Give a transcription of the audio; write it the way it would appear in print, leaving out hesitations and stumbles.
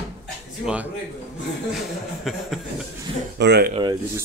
Why? Alright. Did you